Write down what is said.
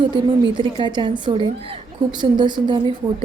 होते, मग मी तरी काय चान्स सोडेन. खूप सुंदर सुंदर आम्ही फोटो.